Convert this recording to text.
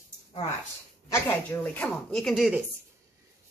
All right. Okay, Julie, come on. You can do this.